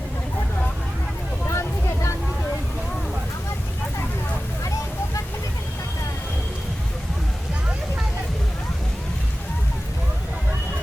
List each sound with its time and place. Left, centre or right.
1.5 s vehicle: left